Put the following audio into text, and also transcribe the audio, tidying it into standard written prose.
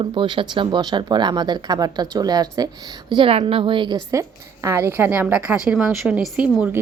বসাচ্ছিলাম, বসার পর আমাদের খাবারটা চলে আসছে, ওই যে রান্না হয়ে গেছে। আর এখানে আমরা খাসির মাংস নিছি, মুরগি।